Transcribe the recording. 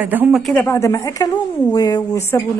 ده هم كده بعد ما أكلوا وسابوا.